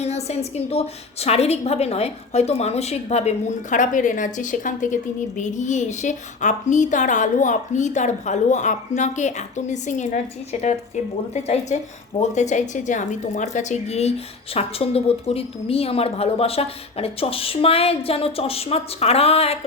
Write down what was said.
In the sense কিন্তু শারীরিকভাবে নয়, হয়তো মানসিকভাবে মন খারাপের এনার্জি, সেখান থেকে তিনি বেরিয়ে এসে আপনি তার আলো, আপনি তার ভালো, আপনাকে এত মিসিং এনার্জি, সেটাকে বলতে চাইছে যে আমি তোমার কাছে গিয়েই স্বাচ্ছন্দ্য বোধ করি, তুমি আমার ভালোবাসা, মানে চশমায় যেন চশমা ছাড়া এক।